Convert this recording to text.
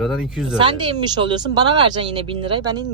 Liradan 200 lira. Sen de inmiş oluyorsun. Bana vereceksin yine 1000 lirayı. Ben inmiyorum.